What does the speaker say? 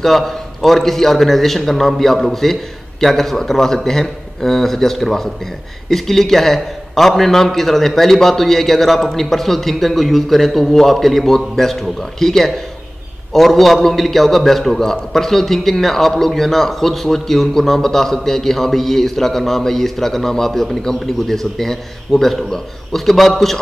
का और किसी ऑर्गेनाइजेशन का नाम भी आप लोग से क्या करवा सकते हैं, सजेस्ट करवा सकते हैं। इसके लिए क्या है, आपने नाम किस तरह से, पहली बात तो ये है कि अगर आप अपनी पर्सनल थिंकिंग को यूज़ करें तो वो आपके लिए बहुत बेस्ट होगा, ठीक है, और वो आप लोगों के लिए क्या होगा, बेस्ट होगा। पर्सनल थिंकिंग में आप लोग जो है ना खुद सोच के उनको नाम बता सकते हैं कि हाँ भाई ये इस तरह का नाम है, ये इस तरह का नाम आप अपनी कंपनी को दे सकते हैं, वो बेस्ट होगा। उसके बाद कुछ।